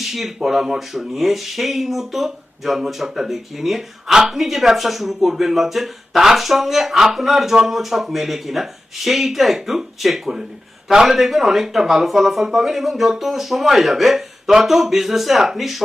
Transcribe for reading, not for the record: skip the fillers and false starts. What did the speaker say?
জ্যোতিষীর পরামর্শ নিয়ে সেই মতো জন্মছকটা দেখিয়ে নিয়ে আপনি যে ব্যবসা শুরু করবেন ভাবছেন তার সঙ্গে আপনার জন্মছক মেলে কিনা সেইটা একটু চেক করে নিন। তাহলে দেখবেন অনেকটা ভালো ফলাফল পাবেন এবং যত সময় যাবে তত বিজনেসে আপনি।